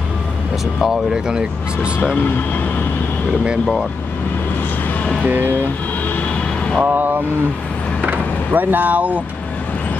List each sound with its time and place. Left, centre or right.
0.7 s speech: centre
6.8 s speech: right